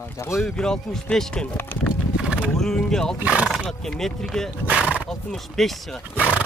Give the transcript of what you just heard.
Бою 1,65 экен. Уровеньге 63 чыгат экен, метрге 65 чыгат.